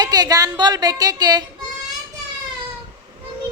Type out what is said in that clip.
কে গান বলবে? কে কে?